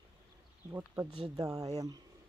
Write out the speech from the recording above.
Вот поджидаем.